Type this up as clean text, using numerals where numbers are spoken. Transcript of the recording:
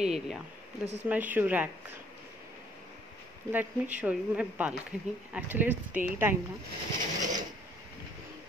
Area. This is my shoe rack. Let me show you my balcony. Actually, it's daytime now.